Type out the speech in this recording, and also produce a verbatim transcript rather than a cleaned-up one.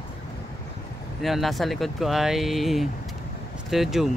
Yun, nasa likod ko ay stadium.